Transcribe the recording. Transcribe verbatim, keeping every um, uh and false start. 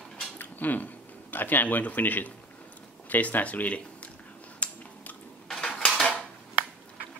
Mm. I think I'm going to finish it. Tastes nice, really.